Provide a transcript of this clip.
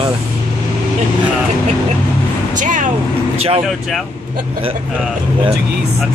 Ciao. Ciao. Ciao. Portuguese.